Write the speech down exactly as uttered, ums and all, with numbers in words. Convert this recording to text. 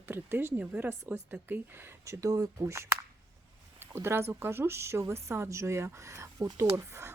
Три тижні вирос ось такий чудовий кущ. Одразу кажу, що висаджує у торф.